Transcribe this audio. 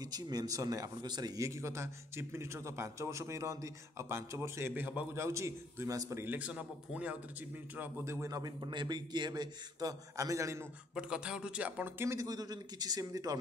କିଛି ମେନସନ୍ ନାହିଁ। ଆପଣ କହିବେ, ସାର୍, ଇଏ କି କଥା? ଚିଫ୍ ମିନିଷ୍ଟର ତ 5 ବର୍ଷ ପାଇଁ ରହନ୍ତି, ଆଉ 5 ବର୍ଷ ଏବେ ହେବାକୁ ଯାଉଛି, 2 ମାସ ପରେ ଇଲେକ୍ସନ୍ ହେବ, ପୁଣି ଆଉ ଥରେ ଚିଫ୍ ମିନିଷ୍ଟର ବୋଧେ ହୁଏ ନବୀନ ପଟ୍ଟନାୟକ ହେବେ କି କିଏ ହେବେ ତ ଆମେ ଜାଣିନୁ। ବଟ୍ କଥା ଉଠୁଛି, ଆପଣ କେମିତି କହିଦେଉଛନ୍ତି କିଛି ସେମିତି ଟର୍ମ?